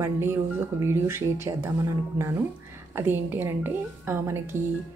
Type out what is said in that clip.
మళ్ళీ ఈరోజు ఒక వీడియో షేర్ చేద్దామని అనుకున్నాను. అదేంటి అని అంటే మనకి